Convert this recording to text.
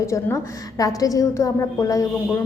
জন্য। রাত্রে যেহেতু আমরা পোলাও এবং গরুর।